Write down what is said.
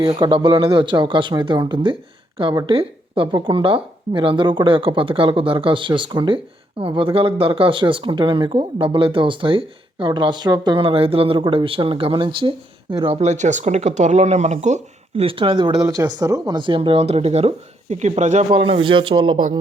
ఈ యొక్క డబ్బులు అనేది వచ్చే అవకాశం అయితే ఉంటుంది. కాబట్టి తప్పకుండా మీరందరూ కూడా ఈ యొక్క పథకాలకు దరఖాస్తు చేసుకోండి. పథకాలకు దరఖాస్తు చేసుకుంటేనే మీకు డబ్బులు అయితే వస్తాయి. కాబట్టి రాష్ట్ర వ్యాప్తంగా ఉన్న రైతులందరూ కూడా ఈ విషయాలను గమనించి మీరు అప్లై చేసుకోండి. ఇక త్వరలోనే మనకు లిస్ట్ అనేది విడుదల చేస్తారు మన సీఎం రేవంత్ రెడ్డి గారు. ఇక ఈ ప్రజాపాలన విజయోత్సవాల్లో భాగంగా.